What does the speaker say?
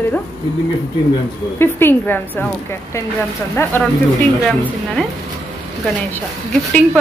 ಇದು? ಇದು ನಿಮಗೆ 15 ಗ್ರಾಮ್ಸ್ ಬರುತ್ತೆ. 15 grams, okay. 10 grams ಅಂದ್ರೆ ಅರೌಂಡ್ 15 ಗ್ರಾಮ್ಸ್ ಇಂದಾನೆ ಗಣೇಶ ಗಿಫ್ಟಿಂಗ್.